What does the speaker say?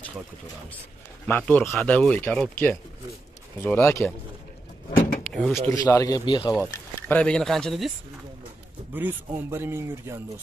Chiqarib ketaveramiz. Motor, ходовой, коробка. Zo'r aka. Yurish turishlariga bexavotir. Пробег ini qancha dedingiz? 111 ming yurgan, do'st.